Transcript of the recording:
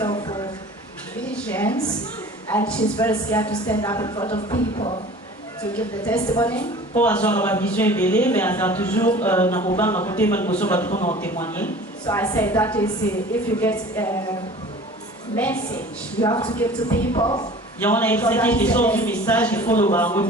Of visions, and she's very scared to stand up in front of people to give the testimony. Mpo azwaka bavision ebele, mais aza toujours na kobanga kotema liboso bato mpona kotémoigner. So I said that is if you get a message, you have to give to people. Yango nayebisaki ete so ozwi message, il faut loba yango.